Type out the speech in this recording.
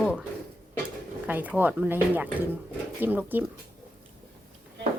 ไก่ทอดมันเลยยังอยากกิน จิ้มลูกจิ้ม.